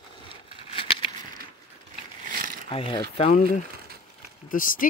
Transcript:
I have found the stick.